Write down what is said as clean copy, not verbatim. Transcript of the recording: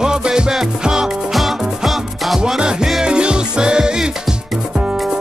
Oh, baby, ha, ha, ha, I wanna hear you say.